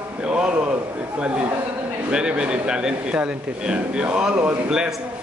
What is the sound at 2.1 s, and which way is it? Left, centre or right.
Speech, centre.